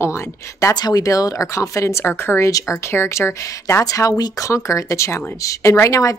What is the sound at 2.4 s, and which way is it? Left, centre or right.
Speech, left.